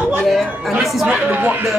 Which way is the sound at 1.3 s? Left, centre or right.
Right.